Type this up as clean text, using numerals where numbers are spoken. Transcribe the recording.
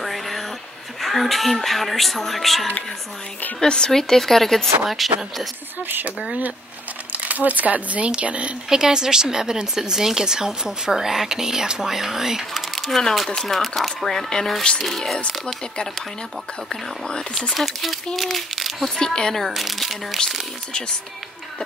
Right out. The protein powder selection is like... That's sweet, they've got a good selection of this. Does this have sugar in it? Oh, it's got zinc in it. Hey guys, there's some evidence that zinc is helpful for acne, FYI. I don't know what this knockoff brand Ener-C is, but look, they've got a pineapple coconut one. Does this have caffeine in it? What's the Ener in Ener-C? Is it just the